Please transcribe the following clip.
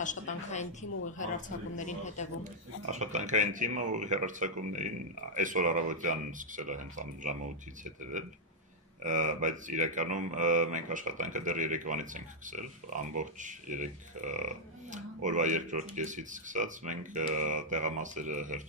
Աշխատանքային թիմը ուղիղ հեռարձակումներին հետևում։ Աշխատանքային թիմը ուղիղ հեռարձակումներին այսօր առավոտյան սկսել է հենց ժամը 8-ից հետևել, բայց իրականում մենք աշխատանքը դեռ երեկվանից ենք սկսել, ամբողջ երեկ օրվա երկրորդ կեսից սկսած մենք տեղամասերը հերթով։